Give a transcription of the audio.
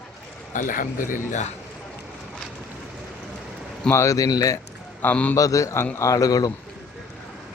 അൽഹംദുലില്ലാ, മഅദിനിലെ 50 ആളുകളും.